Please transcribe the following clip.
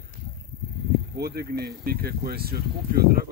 Podigni nike koje si otkupio drago.